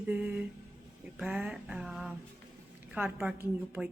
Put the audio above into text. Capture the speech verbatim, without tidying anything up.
இது இப்போ car parking போய்.